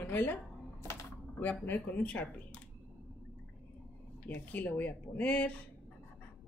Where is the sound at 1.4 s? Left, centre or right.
Left.